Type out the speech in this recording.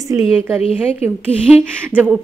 इसलिए करी है क्योंकि जब।